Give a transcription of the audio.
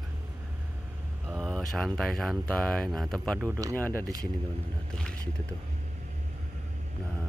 Santai-santai. Nah, tempat duduknya ada di sini teman-teman. Nah, tuh di situ tuh. Nah,